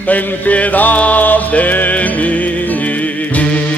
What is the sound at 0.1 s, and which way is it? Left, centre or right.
Music, left.